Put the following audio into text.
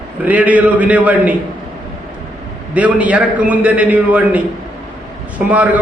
రేడియోలో వినేవాడిని. దేవుని ఎరక్క ముందే నేను వినేవాడిని. సుమారుగా.